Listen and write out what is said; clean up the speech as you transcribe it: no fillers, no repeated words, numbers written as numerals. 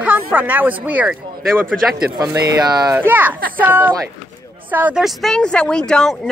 Come from? That was weird. They were projected from the light. So there's things that we don't